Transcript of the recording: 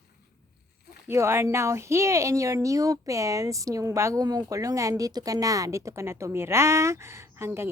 You are now here in your new pens, yung bago mong kulungan, dito ka na tumira hanggang